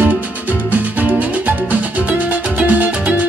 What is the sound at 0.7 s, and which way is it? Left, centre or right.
Music, right.